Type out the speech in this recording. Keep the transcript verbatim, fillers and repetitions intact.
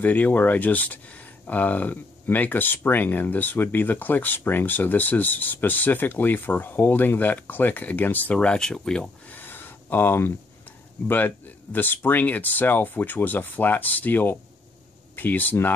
Video where I just uh, make a spring, and this would be the click spring. So this is specifically for holding that click against the ratchet wheel. Um, but the spring itself, which was a flat steel piece, not